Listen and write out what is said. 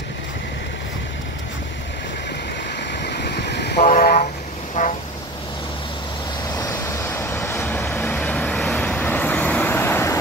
(no speech)